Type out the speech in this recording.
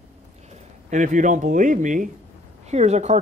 And if you don't believe me, here's a cartoon.